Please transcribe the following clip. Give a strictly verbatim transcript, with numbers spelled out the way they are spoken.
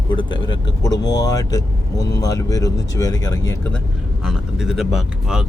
ഇവിടുത്തെ ഇവരൊക്കെ കുടുംബമായിട്ട് മൂന്നും നാല് പേര് ഒന്നിച്ച് വേലയ്ക്ക് ഇറങ്ങിയേക്കുന്ന ആണ്. ഇതിന്റെ ബാക്കി ഭാഗ.